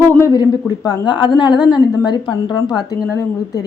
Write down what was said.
ரொம்பவுமே விரும்பி குடிப்பாங்க. அதனால தான் நான் இந்த மாதிரி பண்ணுறோன்னு பார்த்தீங்கன்னாலே உங்களுக்கு தெரியும்.